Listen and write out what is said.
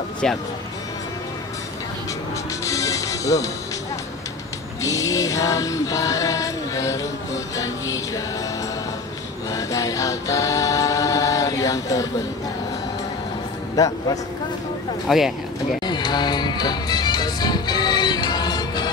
Siap. Belum. Di hamparan rerumputan hijau, bagai altar yang terbentang. Dah, pas. Oke.